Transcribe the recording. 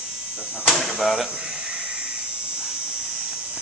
Best not to think about it.